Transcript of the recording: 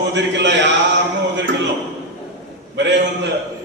ಓದಿರ್ಕಿಲ್ಲ, ಯಾರನ್ನೂ ಓದಿರ್ಕಿಲ್ಲ ನಾವು. ಬರೇ ಒಂದು.